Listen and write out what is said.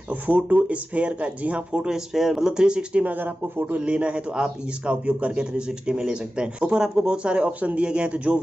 Photo sphere का। जी हाँ, photo sphere मतलब 360 में अगर आपको फोटो लेना है तो आप इसका उपयोग करके 360 में ले सकते हैं। ऊपर आपको बहुत सारे ऑप्शन दिए गए हैं, तो जो